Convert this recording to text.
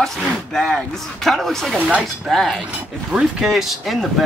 Custom bag. This kind of looks like a nice bag. A briefcase in the bag.